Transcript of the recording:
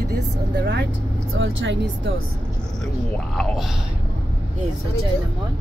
This on the right, it's all Chinese stores. Wow. Yes, the China Mall.